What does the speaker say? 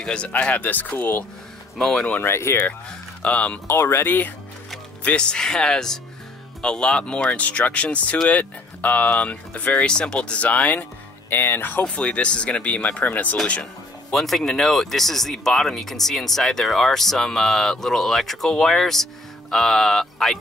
Because I have this cool Moen one right here. Already, this has a lot more instructions to it, a very simple design, and hopefully this is gonna be my permanent solution. One thing to note, this is the bottom. You can see inside there are some little electrical wires. I